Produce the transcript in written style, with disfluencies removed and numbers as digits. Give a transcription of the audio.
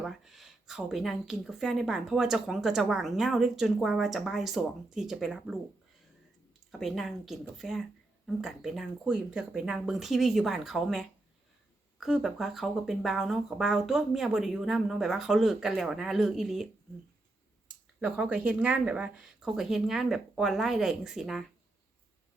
ว่า เขาไปนั่งกินกาแฟในบ้านเพราะว่าเจ้าของก็จะว่างยาวเดะจนกว่าว่าจะบ่าย 2ที่จะไปรับลูก ก็ไปนั่งกินกาแฟนำกันไปนั่งคุยบางเทื่อก็ไปนั่งเบิ่งทีวีอยู่บ้านเขาแหม คือแบบว่าเขาก็เป็นบ่าวเนาะก็บ่าวตั่วเมียบ่ได้อยู่นำเนาะแบบว่าเขาเลิกกันแล้วนะเลิกอีหลี แล้วเขาก็เฮ็ดงานแบบว่า เขาก็เฮ็ดงานแบบออนไลน์ได้จั่งซี้นะ